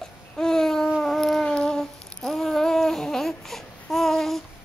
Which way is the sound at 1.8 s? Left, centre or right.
Centre.